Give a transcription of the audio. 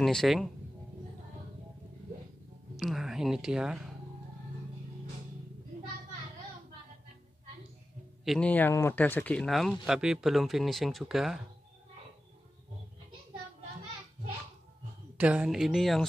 Finishing. Nah, ini dia. Ini yang model segi 6 tapi belum finishing juga. Dan ini yang